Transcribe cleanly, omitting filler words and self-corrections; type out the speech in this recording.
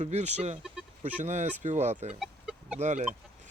Більше починає співати. Далі.